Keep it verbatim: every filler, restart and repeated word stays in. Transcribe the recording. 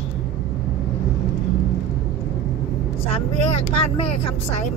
สามแยกบ้านแม่คำใส